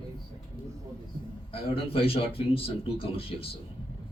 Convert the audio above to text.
I have done five short films and two commercials.